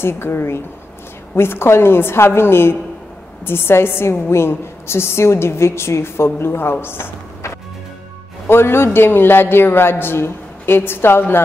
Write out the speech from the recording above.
Category, with Collins having a decisive win to seal the victory for Blue House. Oludemilade Raji, a 2000.